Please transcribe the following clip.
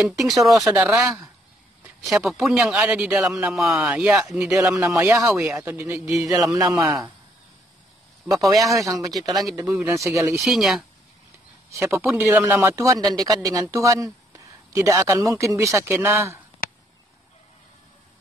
Penting saudara-saudara, siapapun yang ada di dalam nama ya, di dalam nama Yahweh atau di dalam nama Bapa Yahweh Sang Pencipta langit dan bumi dan segala isinya, siapapun di dalam nama Tuhan dan dekat dengan Tuhan tidak akan mungkin bisa kena.